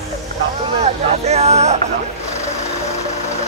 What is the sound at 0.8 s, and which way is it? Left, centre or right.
Speech, centre.